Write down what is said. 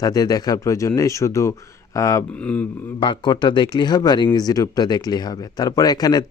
তাদের দেখার প্রয়োজন নেই, শুধু বাক্যটা দেখলেই হবে আর ইংরেজি রূপটা দেখলেই হবে। তারপরে এখানে।